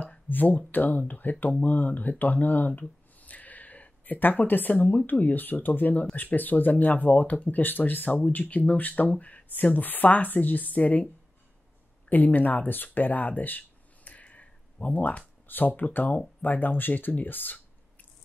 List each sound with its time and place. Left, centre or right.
0.3 s speech: left
12.1 s speech: left